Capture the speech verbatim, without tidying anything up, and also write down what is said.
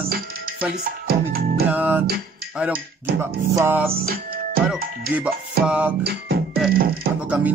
Feliz con mi plan. I don't give a fuck. I don't give a fuck. Eh, ando caminando.